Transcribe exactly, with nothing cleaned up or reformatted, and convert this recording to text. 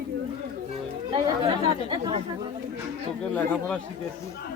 তো তোকে লেখাপড়া শিখেছি।